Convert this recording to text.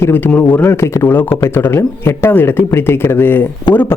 23 ஒருநாள் கிரிக்கெட் உலகக்கோப்பை தொடரிலும் 8வது இடத்தை பிடித்திருக்கிறது. ஒரு